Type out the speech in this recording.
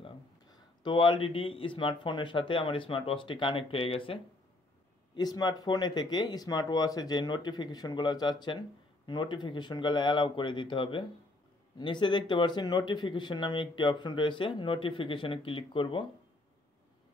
তো অলরেডি স্মার্টফোনের সাথে আমার স্মার্ট ওয়াচটি কানেক্ট হয়ে গেছে। স্মার্টফোনে থেকে স্মার্ট ওয়াচে যে নোটিফিকেশনগুলো চাচ্ছেন নোটিফিকেশনগুলো অ্যালাউ করে দিতে হবে। নিচে দেখতে পাচ্ছেন নোটিফিকেশন নামে একটি অপশন রয়েছে, নোটিফিকেশনে ক্লিক করব।